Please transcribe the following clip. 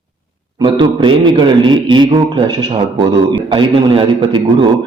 ಮತ್ತು ಪ್ರೇಮಿಗಳಲ್ಲಿ ಈಗೋ ಕ್ಲಾಶಸ್ ಆಗ್ಬೋದು. ಐದನೇ ಮನೆ ಅಧಿಪತಿ ಗುರು.